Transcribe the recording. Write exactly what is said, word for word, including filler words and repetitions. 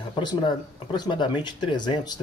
Aproximadamente trezentos,